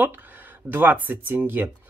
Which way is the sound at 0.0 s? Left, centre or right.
Right.